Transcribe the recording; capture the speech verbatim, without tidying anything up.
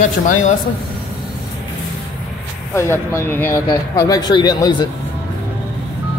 Got your money, Leslie? Oh, you got your money in your hand. Okay. I was making sure you didn't lose it.